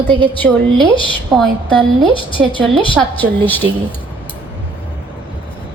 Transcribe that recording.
থেকে 40, 45, 46, 47 ডিগ্রি।